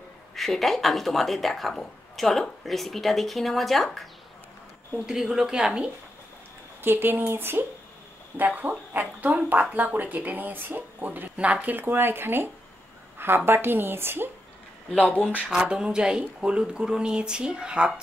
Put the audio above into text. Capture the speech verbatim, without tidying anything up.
সেটাই আমি তোমাদের দেখাবো। চলো রেসিপিটা দেখিয়ে নেওয়া যাক। কুঁদরিগুলোকে আমি কেটে নিয়েছি, দেখো একদম পাতলা করে কেটে নিয়েছি কুঁদরি। নারকেল কোড়া এখানে হাফ বাটি নিয়েছি, লবণ স্বাদ অনুযায়ী, হলুদ গুঁড়ো নিয়েছি হাফ।